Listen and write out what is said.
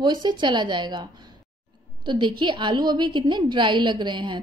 वो इससे चला जाएगा। तो देखिए आलू अभी कितने ड्राई लग रहे हैं।